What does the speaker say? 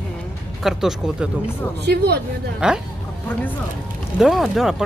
Картошку вот эту. Сегодня, да. А? Как пармезан. Да, да.